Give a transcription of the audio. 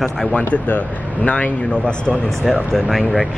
Because I wanted the 9 Unova Stone instead of the 9 rare.